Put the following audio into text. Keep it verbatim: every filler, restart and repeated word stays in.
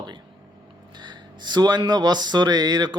চুয়ান্ন বৎসরে এইরকম।